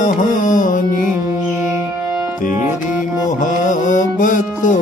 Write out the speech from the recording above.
कहानी, तेरी मोहब्बत।